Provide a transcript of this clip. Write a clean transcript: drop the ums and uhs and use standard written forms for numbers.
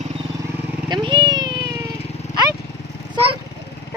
Come here. Ay! Sorry.